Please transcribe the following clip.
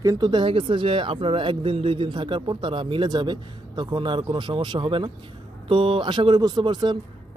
কিন্তু দেখা গেছে যে আপনারা একদিন দুই দিন থাকার পর তারা মিলে যাবে, তখন আর কোনো সমস্যা হবে না। তো আশা করি বুঝতে পারছেন।